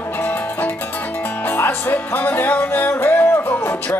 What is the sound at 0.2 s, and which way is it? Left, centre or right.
Music, left.